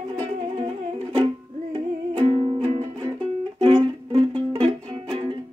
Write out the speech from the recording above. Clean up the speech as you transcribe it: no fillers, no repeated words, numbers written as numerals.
Lately.